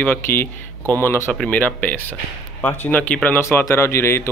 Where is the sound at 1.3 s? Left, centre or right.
Centre.